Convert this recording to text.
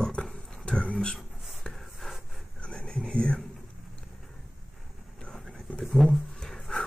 Dark tones, and then in here, darken it a bit more.